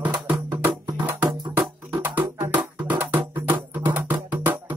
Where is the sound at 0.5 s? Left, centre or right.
Right.